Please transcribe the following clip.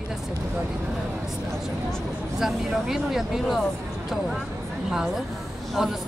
30 godina radnog staža. Za mirovinu je bilo to malo, odnosno